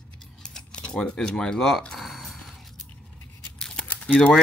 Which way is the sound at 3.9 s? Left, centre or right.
Left.